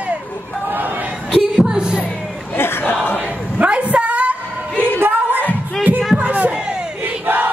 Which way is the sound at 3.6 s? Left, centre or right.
Right.